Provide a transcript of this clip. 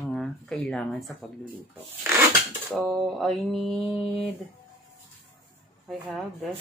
Mga kailangan sa pagluluto. So, I have this.